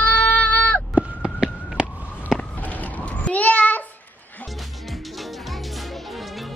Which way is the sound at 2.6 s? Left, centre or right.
Left.